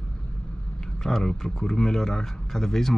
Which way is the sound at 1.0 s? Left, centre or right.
Centre.